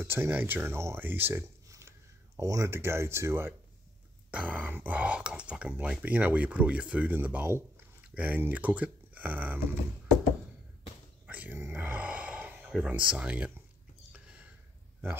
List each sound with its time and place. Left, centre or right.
0.0 s speech: right
1.7 s a sound: right
2.7 s speech: right
4.3 s speech: centre
11.2 s dog: centre
11.5 s a sound: right
12.9 s speech: centre